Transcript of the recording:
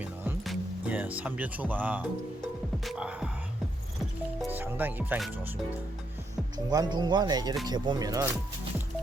예, 삼배추가 상당히 입장이 좋습니다. 중간중간에 이렇게 보면은.